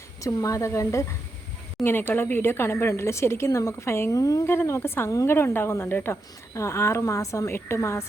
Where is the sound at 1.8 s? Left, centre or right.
Left.